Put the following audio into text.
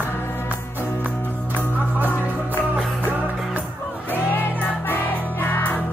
ขอเสียงคุณพ่อครับ